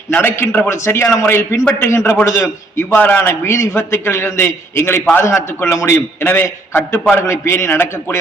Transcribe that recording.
நடக்கின்ற பொழுது, சரியான முறையில் பின்பற்றுகின்ற பொழுது இவ்வாறான வீதி விபத்துக்களிலிருந்து எங்களை பாதுகாத்துக் கொள்ள முடியும். எனவே கட்டுப்பாடுகளை பேணி நடக்கக்கூடிய.